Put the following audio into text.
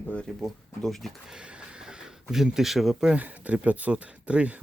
Двері, бо дождик. Винти ШВП 3503.